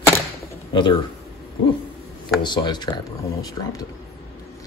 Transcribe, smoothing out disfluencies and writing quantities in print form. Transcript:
Another full-size trapper, almost dropped it.